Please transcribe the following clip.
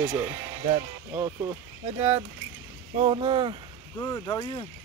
Is it? Dad. Oh, cool. Hi, Dad. Oh, no. Good, how are you?